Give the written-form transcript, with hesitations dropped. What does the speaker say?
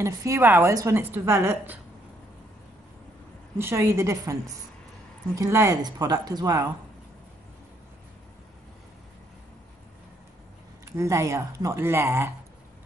In a few hours when it's developed, and show you the difference. You can layer this product as well. Layer, not layer.